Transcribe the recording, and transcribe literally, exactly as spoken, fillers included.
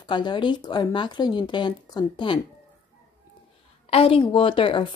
Caloric or macronutrient content. Adding water or